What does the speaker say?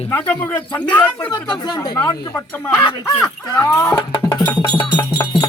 நகமுக சண்டை ஏற்படுத்தி நான்கு பக்கம் வைத்திருக்கிறார்.